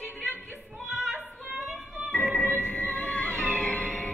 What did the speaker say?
Гренки с маслом.